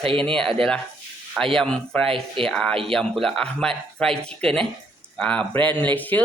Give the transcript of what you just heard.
Saya ni adalah ayam fry, ayam pula, Ahmad Fried Chicken eh. Brand Malaysia.